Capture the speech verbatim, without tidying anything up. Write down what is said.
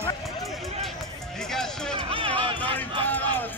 He got shorts for sale at thirty-five dollars.